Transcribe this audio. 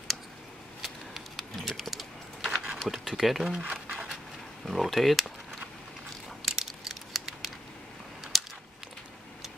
You put it together and rotate.